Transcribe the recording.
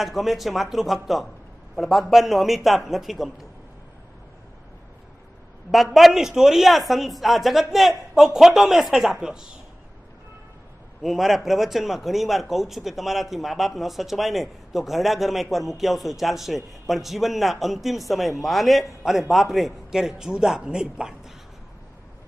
ગમે છે માતૃભક્ત, પણ બાગબાનનો અમિતાભ નથી ગમતો. બાગબાનની સ્ટોરી આ જગતને બહુ ખોટો મેસેજ આપ્યો છે. હું મારા પ્રવચનમાં ઘણીવાર કહું છું કે તમારાથી મા બાપ ન સચવાય ને તો ઘરડા ઘરમાં એકવાર મૂકી આવશો એ ચાલશે, પણ જીવનના અંતિમ સમયે માને અને બાપને ક્યારે જુદા નહીં પાડતા.